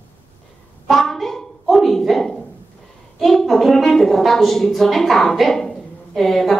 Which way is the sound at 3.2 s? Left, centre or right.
Centre.